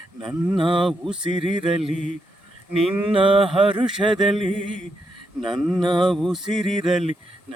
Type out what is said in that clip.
ನನ್ನ ಉಸಿರಿರಲಿ ನಿನ್ನ ಹರುಷದಲ್ಲಿ, ನನ್ನ ಉಸಿರಿರಲಿ.